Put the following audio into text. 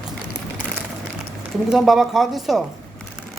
তুমি কি তোমার বাবা খাওয়া দিছো?